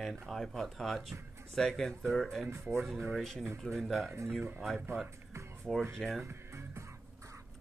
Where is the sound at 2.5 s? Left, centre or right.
Right.